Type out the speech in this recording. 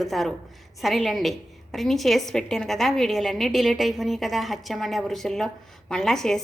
అడుగుతారు. సరేలేండి, మరి నేను చేసి పెట్టాను కదా, వీడియోలన్నీ డిలీట్ అయిపోయినాయి కదా హత్యమండి అభిరుచుల్లో, మళ్ళా చేసి.